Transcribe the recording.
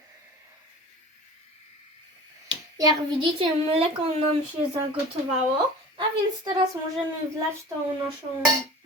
Jak widzicie, mleko nam się zagotowało, a więc teraz możemy wlać tą naszą